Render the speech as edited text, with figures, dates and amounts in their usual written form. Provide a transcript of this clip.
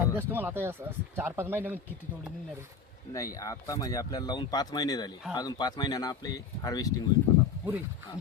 सध्याच तुम्हाला आता या 4-5 महिन्यामध्ये किती तोडी निघणार आहे? नाही, आता म्हणजे आपल्याला लावून 5 महिने झाले. अजून 5 महिन्यांना आपले हार्वेस्टिंग होईल मला. पुरी.